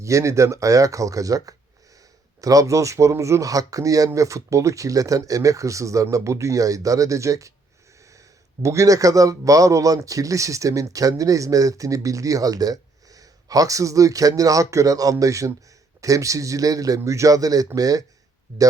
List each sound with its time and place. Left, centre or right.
0.0 s speech: right
8.6 s speech: right
18.5 s speech: right